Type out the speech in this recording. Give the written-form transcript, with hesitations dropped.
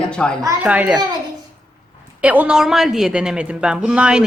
Çaylı. Çaylı. Yemedik. O normal diye denemedim ben. Bununla aynı.